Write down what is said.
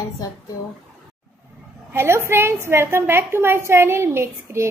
सकते हो। Hello friends, welcome back to my channel mix create.